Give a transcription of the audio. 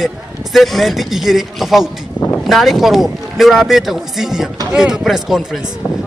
Statement igĩrĩ tofauti, na arĩ korwo nĩ ũrambĩte gwĩciria ũgĩta press conference.